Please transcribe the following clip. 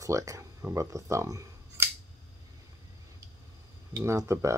Flick. How about the thumb? Not the best.